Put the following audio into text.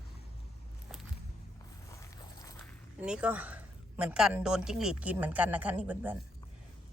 อันนี้ก็ เหมือนกันโดนจิ้งหรีดกินเหมือนกันนะคะนี่เพื่อนๆ